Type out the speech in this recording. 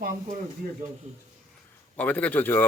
Pump করে দিয়ে জল তুলছে। কবে থেকে চলছে দাদা?